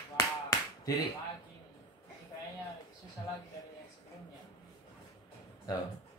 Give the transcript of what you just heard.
Wah, Diri. Lagi nih. Ini kayaknya lebih susah lagi dari yang sebelumnya. Tuh.